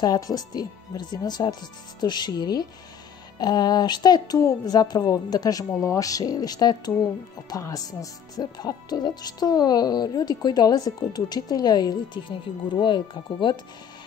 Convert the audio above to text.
Svetlosti, brzinom svetlosti se to širi. Šta je tu zapravo, da kažemo, loše ili šta je tu opasnost? Pa to zato što ljudi koji dolaze kod učitelja ili tih nekih gurua ili kako god,